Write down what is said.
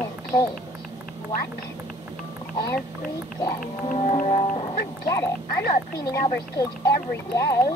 His cage. What? Every day. Forget it. I'm not cleaning Albert's cage every day.